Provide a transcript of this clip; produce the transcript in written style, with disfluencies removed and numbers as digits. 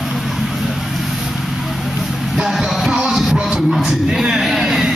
That the powers brought to nothing.